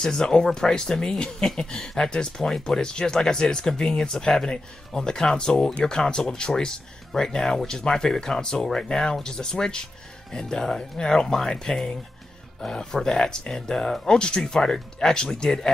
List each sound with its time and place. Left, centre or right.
0.0 s speech: centre